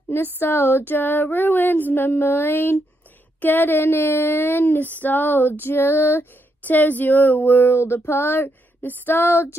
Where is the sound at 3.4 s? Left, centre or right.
Left.